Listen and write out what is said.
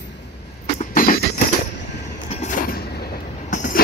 (no speech)